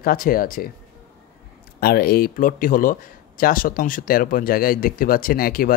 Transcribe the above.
কাছে আছে। আর এই প্লটটি হলো 4 শতাংশ 13 পয়েন্ট জায়গায় দেখতে পাচ্ছেন একেবারে।